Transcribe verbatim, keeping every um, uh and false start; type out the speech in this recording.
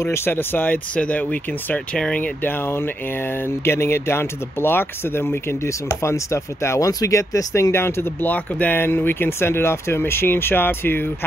Set aside so that we can start tearing it down and getting it down to the block, so then we can do some fun stuff with that. Once we get this thing down to the block, then we can send it off to a machine shop to